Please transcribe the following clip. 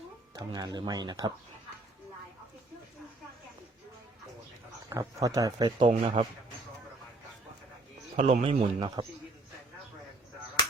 ทำงานหรือไม่นะครับ ครับพอจ่ายไฟตรงนะครับ พัดลมไม่หมุนนะครับ